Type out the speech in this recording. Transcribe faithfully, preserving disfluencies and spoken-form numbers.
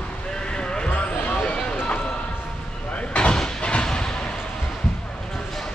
Right?